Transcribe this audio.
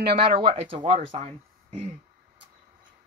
No matter what, it's a water sign.